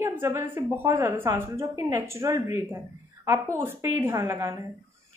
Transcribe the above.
आप ज़बरदस्ती बहुत ज़्यादा सांस लो, जो आपकी नेचुरल ब्रीथ है आपको उस पर ही ध्यान लगाना है।